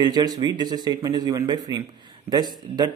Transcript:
Silchar sweet. This statement is given by Fream. Thus, the